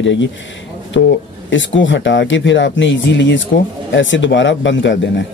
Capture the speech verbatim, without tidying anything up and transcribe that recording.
जाएगी। तो इसको हटा के फिर आपने इजीली इसको ऐसे दोबारा बंद कर देना है।